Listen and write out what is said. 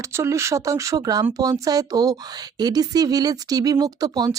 48% গ্রাম পঞ্চায়েত ও ADC village TB মুক্ত।